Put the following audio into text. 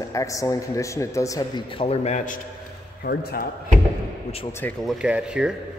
Excellent condition. It does have the color matched hardtop, which we'll take a look at here.